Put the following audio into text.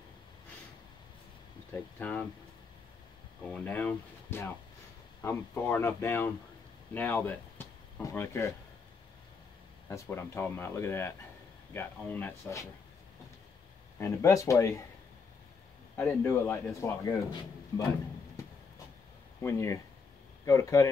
Just take your time going down. Now, I'm far enough down now that I don't really care. That's what I'm talking about. Look at that. Got on that sucker. And the best way, I didn't do it like this a while ago, but when you go to cut